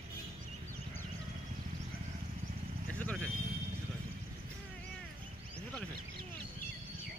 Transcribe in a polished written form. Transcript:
ऐसे करो, ऐसे करो, ऐसे करो।